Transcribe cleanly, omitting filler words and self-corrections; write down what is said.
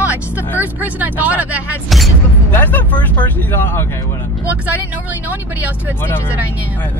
It's just the first person I thought of that had stitches before. That's the first person you thought? Okay, whatever. Well, because I didn't really know anybody else who had stitches that I knew. All right,